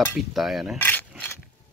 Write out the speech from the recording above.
Pitaia, né?